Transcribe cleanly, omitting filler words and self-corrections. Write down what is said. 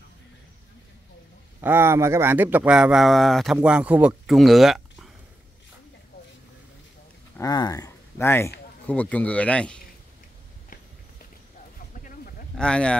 Mời các bạn tiếp tục vào tham quan khu vực chuồng ngựa. Đây, khu vực chuồng ngựa đây.